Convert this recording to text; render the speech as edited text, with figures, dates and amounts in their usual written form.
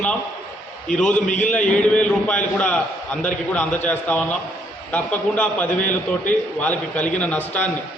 ఈరోజు మిగిలిన 7,000 రూపాయలు కూడా అందరికీ కూడా అందజేస్తా ఉన్నాం. తప్పకుండా 10,000తోటి వాళ్ళకి కలిగిన నష్టాన్ని.